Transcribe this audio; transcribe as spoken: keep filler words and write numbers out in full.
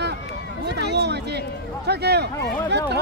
唔好鬥嗰個位置，出橋。一。